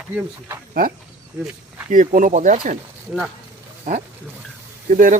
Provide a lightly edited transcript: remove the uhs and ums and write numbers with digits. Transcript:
TMC. হ্যাঁ, কি কোনো পদে আছেন? না। হ্যাঁ, কিন্তু এরকম।